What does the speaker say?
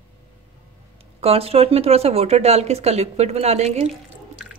Cornstarch में थोड़ा सा वाटर डाल के इसका लिक्विड बना लेंगे।